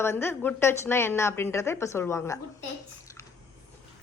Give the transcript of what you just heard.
வந்து குட் டச்னா என்ன அப்படின்றத இப்போ சொல்லுவாங்க. Good touch.